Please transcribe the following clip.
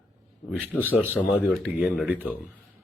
Vishnu sir ಸಮಾಧಿ ಒಟ್ಟಿಗೆ ಏನು ನಡೀತೋ.